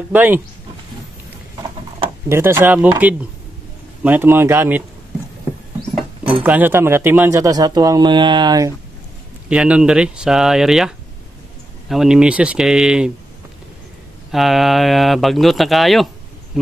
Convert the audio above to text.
Bay. Dirita sa bukid. Mga itong mga gamit. Magkuhan sa ta, magatiman sa ta sa tuang mga inanon diri sa area. Naman ni Mrs. kay bagnot na kayo.